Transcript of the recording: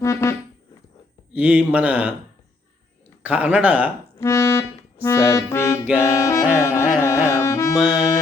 ఈ మన కన్నడ సరిగా.